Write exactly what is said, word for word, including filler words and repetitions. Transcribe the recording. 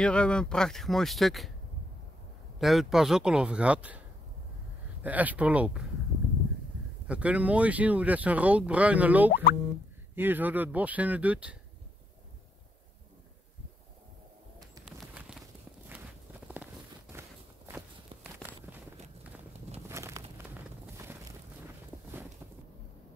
Hier hebben we een prachtig mooi stuk. Daar hebben we het pas ook al over gehad. De Esperloop. We kunnen mooi zien hoe dat zo'n roodbruine loop hier zo door het bos in het doet.